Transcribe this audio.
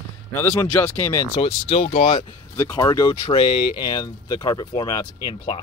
Now this one just came in, so it's still got the cargo tray and the carpet floor mats in plastic.